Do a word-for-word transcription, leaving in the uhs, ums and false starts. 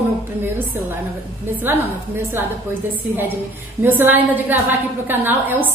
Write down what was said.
Meu primeiro celular, meu primeiro celular não, meu primeiro celular depois desse Redmi. Meu celular ainda de gravar aqui pro canal é o